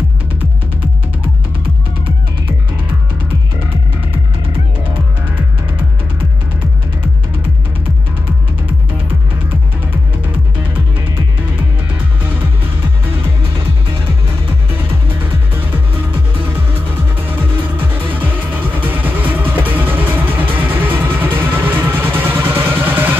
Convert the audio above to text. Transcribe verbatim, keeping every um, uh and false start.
(no speech)